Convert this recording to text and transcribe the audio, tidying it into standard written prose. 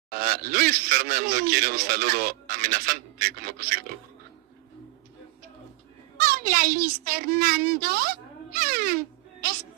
Luis Fernando quiere un saludo amenazante como Cosito. Hola, Luis Fernando.